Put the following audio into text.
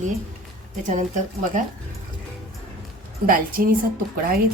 त्याच्यानंतर बघा, दालचिनीचा तुकडा घेतला.